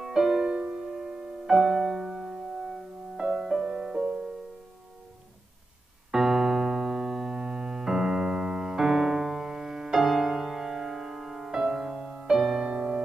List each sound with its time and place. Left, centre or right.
0.0 s music: centre
6.1 s keyboard: centre
12.6 s music: centre